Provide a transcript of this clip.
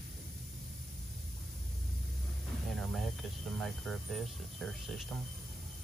Intermec is the maker of this. It's their system.